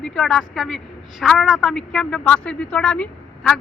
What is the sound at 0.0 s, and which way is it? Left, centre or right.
Speech, centre.